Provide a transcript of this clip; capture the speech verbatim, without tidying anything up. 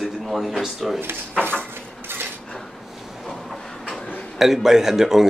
They didn't want to hear stories. Everybody had their own.